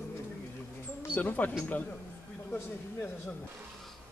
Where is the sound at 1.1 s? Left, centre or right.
Left.